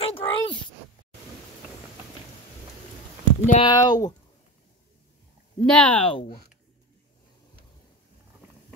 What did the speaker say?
So gross. No. No.